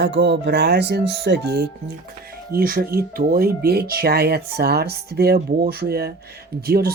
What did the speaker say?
Благообразен советник, иже и той бе чая Царствия Божия.